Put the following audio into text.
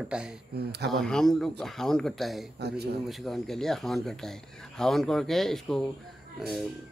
करता है। हम लोग हवन करता है, वशीकरण के लिए हवन करता है। हवन करके इसको।